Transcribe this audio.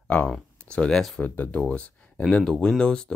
So that's for the doors. And then the windows.